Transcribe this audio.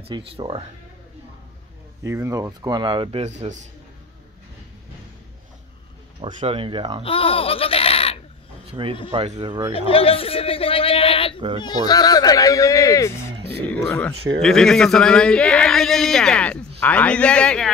Antique store, even though it's going out of business or shutting down. Oh, look at that! To me, the prices are very high. Have you ever seen anything like that? But of course, Something that you need. See this one chair. Do you think it's something I need? Yeah, I need that. I need that.